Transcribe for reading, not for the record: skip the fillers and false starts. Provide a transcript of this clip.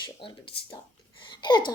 Arabistan. Evet.